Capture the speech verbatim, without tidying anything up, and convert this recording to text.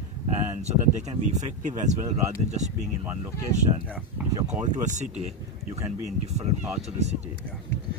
And so that they can be effective as well, rather than just being in one location. Yeah. If you're called to a city, you can be in different parts of the city. Yeah.